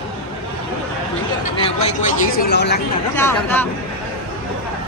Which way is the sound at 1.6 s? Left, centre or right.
Centre.